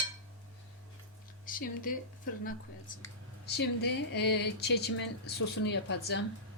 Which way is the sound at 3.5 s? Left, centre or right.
Left.